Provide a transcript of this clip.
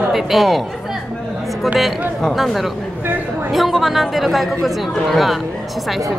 ってて、そこで、なんだろう、日本語学んでる外国人とかが主催する。